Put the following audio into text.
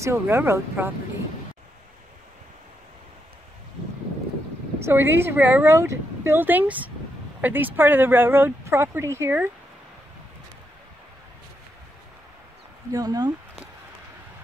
Still railroad property. So are these railroad buildings? Are these part of the railroad property here? You don't know?